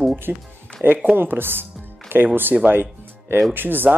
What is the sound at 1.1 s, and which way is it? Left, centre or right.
Speech, right.